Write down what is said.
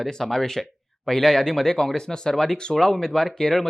समावेश आहे. पहिल्या यादीमध्ये काँग्रेसनं सर्वाधिक 16 उमेदवार केरळ.